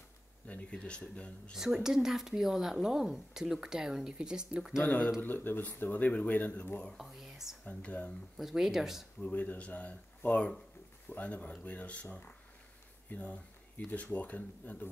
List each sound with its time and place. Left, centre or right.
0.5 s speech: centre
1.5 s speech: centre
4.8 s speech: left
7.0 s speech: centre
7.6 s speech: left
8.4 s speech: centre
9.2 s speech: left